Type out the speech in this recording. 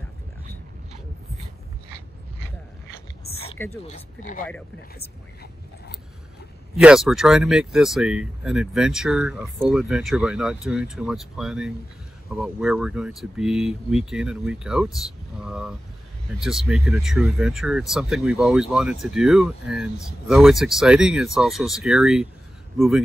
After that. The schedule is pretty wide open at this point. Yes, we're trying to make this an adventure, a full adventure, by not doing too much planning about where we're going to be week in and week out, and just make it a true adventure. It's something we've always wanted to do, and though it's exciting, it's also scary moving.